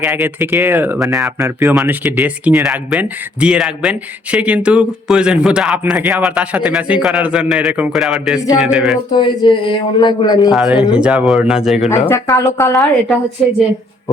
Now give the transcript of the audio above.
আগে থেকে মানে আপনার প্রিয় মানুষকে ড্রেস কিনে রাখবেন, দিয়ে রাখবেন, সে কিন্তু প্রয়োজন মতো আপনাকে আবার তার সাথে ম্যাচিং করার জন্য এরকম করে আবার ড্রেস কিনে দেবে। মতো এই যে ওড়নাগুলো নিয়েছি আর এই হিজাব ওড়না যেগুলো, একটা কালো কালার, এটা হচ্ছে যে।